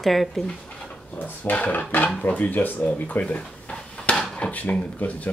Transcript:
Terrapin. Small terrapin, probably just we call it a hatchling because it's just.